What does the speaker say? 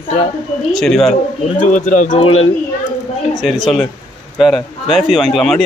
சரி வேற. முடிஞ்சு போச்சுடா ஊழல். சரி சொல்லு வேற. வேஃபி வாங்கிக்கலாம் மறுபடியும்.